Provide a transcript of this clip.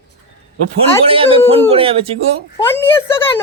ও phone পড়ে যাবে, phone পড়ে যাবে চিকু। ফোন নিয়ে এসছো কেন?